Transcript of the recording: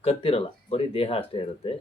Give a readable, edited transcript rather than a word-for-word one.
ಕತ್ತಿರಲ್ಲ, ಬರೀ ದೇಹ ಅಷ್ಟೇ ಇರುತ್ತೆ.